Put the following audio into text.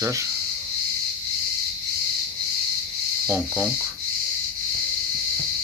Hong Kong.